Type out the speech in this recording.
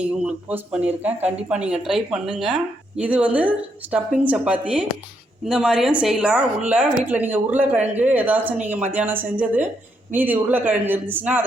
உங்களுக்கு போஸ்ட் பண்ணியிருக்கேன். கண்டிப்பாக நீங்கள் ட்ரை பண்ணுங்கள். இது வந்து ஸ்டப்பிங் சப்பாத்தி. இந்த மாதிரியும் செய்யலாம். உள்ள வீட்டில் நீங்கள் உருளைக்கிழங்கு ஏதாச்சும் நீங்கள் மத்தியானம் செஞ்சது மீதி உருளைக்கிழங்கு இருந்துச்சுன்னா அதை